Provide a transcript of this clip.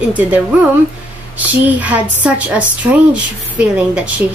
Into the room, she had such a strange feeling that she